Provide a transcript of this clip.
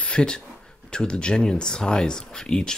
Fit to the genuine size of each